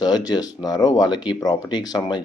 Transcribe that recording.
Search చేస్తున్నారో వాళ్ళకి ఈ ప్రాపర్టీకి సంబంధించి.